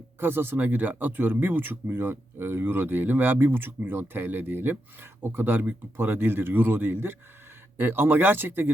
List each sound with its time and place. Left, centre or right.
0.2 s speech: right